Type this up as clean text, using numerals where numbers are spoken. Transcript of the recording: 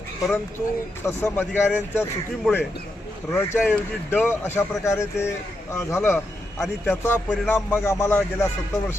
परंतु तत्सम अधिकाऱ्यांच्या चुकीमुळे रच्या ऐवजी ड अशा प्रकारे ते झालं आणि त्याचा परिणाम मग आम्हाला गेल्या 70 वर्ष.